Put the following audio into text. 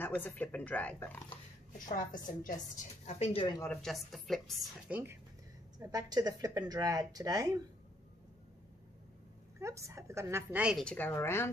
That was a flip and drag, but I try for some just, I've been doing a lot of just the flips, I think. So back to the flip and drag today. Oops, I hope we've got enough navy to go around.